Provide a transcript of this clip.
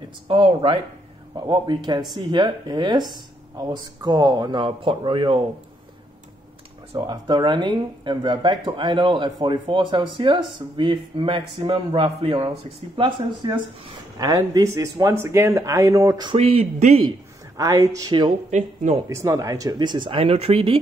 It's alright, but what we can see here is our score on our Port Royal. So after running, and we are back to idle at 44 Celsius with maximum roughly around 60 plus Celsius. And this is once again the Ainol 3D iChill. No, it's not the iChill. This is Ainol 3D.